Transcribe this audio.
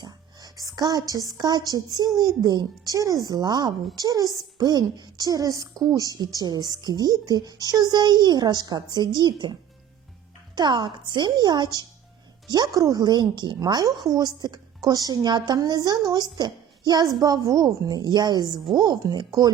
Скаче, скаче цілий день через лаву, через пень, через кущ і через квіти. Що за іграшка це, діти? Так, це м'яч. Я кругленький, маю хвостик, кошенятам не заносьте. Я з бавовни, я із вовни.